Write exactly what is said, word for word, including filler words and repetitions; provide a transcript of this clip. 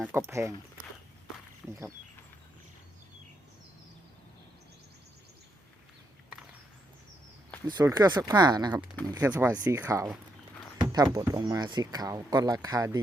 ก็แพง นี่ครับ ส่วนเครื่องซักผ้านะครับเครื่องซักผ้าสีขาว ถ้าปลดลงมาสีขาวก็ราคาดี